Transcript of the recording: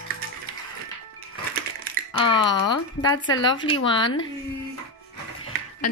Oh, that's a lovely one. And